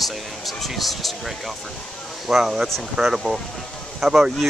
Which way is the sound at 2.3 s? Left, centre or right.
Centre.